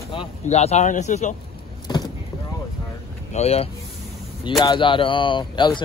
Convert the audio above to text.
Huh? You guys hiring in Cisco? They're always hiring. Oh, yeah. You guys out of Ellison?